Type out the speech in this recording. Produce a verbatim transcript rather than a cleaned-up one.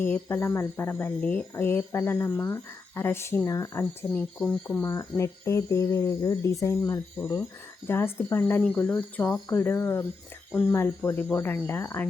ಏಪಲ ಮಲ್ಪರ ಬಲ್ಲಿ. ಏಪಲ ನಮ ಅರಶಿನ ಅಂಚನೆ ಕುಂಕುಮ ನೆಟ್ಟೆ ದೇವೆರೆಗ್ ಡಿಸೈನ್ ಮಲ್ಪೊಡು. ಜಾಸ್ತಿ ಪಂಡ ನಿಕುಲು ಚಾಕ್ ಡ್ ಉಂದು ಮಲ್ಪೊಲಿ ಬೋಡಾಂಡ.